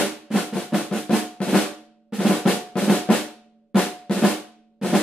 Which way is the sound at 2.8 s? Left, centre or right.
Centre.